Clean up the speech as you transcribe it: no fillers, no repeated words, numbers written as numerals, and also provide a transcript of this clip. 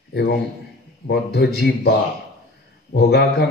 এবং বদ্ধ জীব বা ভোগাকাঙ্ক্ষী।